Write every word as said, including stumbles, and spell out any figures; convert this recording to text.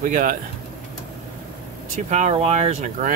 We got two power wires and a ground.